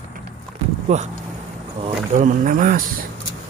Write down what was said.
Wah, gondol meneh, Mas.